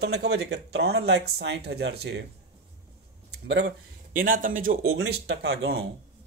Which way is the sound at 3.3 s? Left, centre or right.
Right.